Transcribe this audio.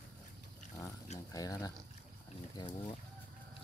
Đó, đang khẩy ra nè, đang theo búa.